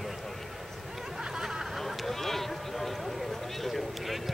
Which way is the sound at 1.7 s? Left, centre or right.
Centre.